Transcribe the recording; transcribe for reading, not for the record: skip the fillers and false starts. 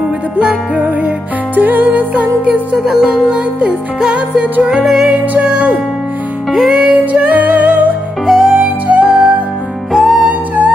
With a black girl here, till the sun gets to the love like this. God said you're an angel, angel, angel, angel.